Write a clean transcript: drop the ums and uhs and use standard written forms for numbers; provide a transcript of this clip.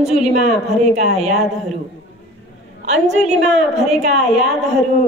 अन्जुलीमा भरेका यादहरू, अन्जुलीमा भरेका यादहरू।